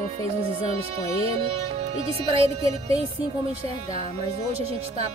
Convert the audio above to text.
Fez uns exames com ele e disse para ele que ele tem sim como enxergar, mas hoje a gente está